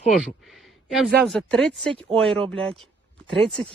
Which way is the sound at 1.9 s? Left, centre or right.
Right.